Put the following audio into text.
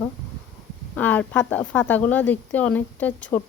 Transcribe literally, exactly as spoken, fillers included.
আর পাতা পাতাগুলো দেখতে অনেকটা ছোট।